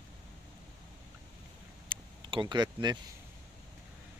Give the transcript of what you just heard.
Konkretny.